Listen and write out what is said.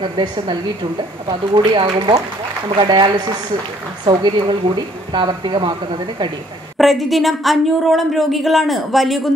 നിർദ്ദേശം നൽകിയിട്ടുണ്ട്. അപ്പോൾ അതുകൂടി ആകുമ്പോൾ നമുക്ക് ആ ഡയാലിസിസ് സൗകര്യങ്ങൾ കൂടി പ്രാവർത്തികമാക്കുന്നതിന് കഴിയും. പ്രതിദിനം 500ഓളം രോഗികളാണ് വലിയകുന്ന്.